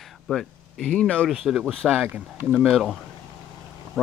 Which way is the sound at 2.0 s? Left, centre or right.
Right.